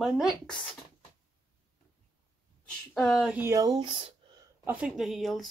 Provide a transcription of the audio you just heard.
My next heels, I think the heels.